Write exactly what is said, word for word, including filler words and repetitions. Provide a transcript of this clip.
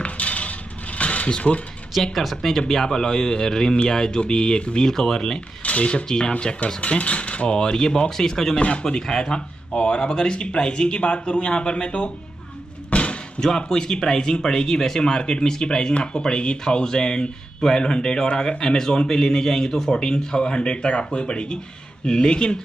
इसको चेक कर सकते हैं जब भी आप अलॉय रिम या जो भी एक व्हील कवर लें, तो ये सब चीज़ें आप चेक कर सकते हैं। और ये बॉक्स है इसका जो मैंने आपको दिखाया था। और अब अगर इसकी प्राइसिंग की बात करूँ यहाँ पर मैं, तो जो आपको इसकी प्राइसिंग पड़ेगी, वैसे मार्केट में इसकी प्राइसिंग आपको पड़ेगी thousand, twelve hundred, और अगर अमेज़ोन पे लेने जाएंगे तो फोर्टीन हंड्रेड तक आपको ये पड़ेगी। लेकिन।